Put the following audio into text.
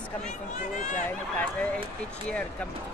Coming from Croatia anytime, each year come.